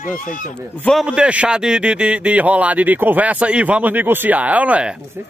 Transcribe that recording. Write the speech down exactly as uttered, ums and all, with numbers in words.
Vamos deixar de, de, de, de enrolar de, de conversa e vamos negociar, é ou não é?